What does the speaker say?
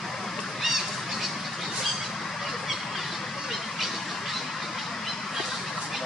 (no speech)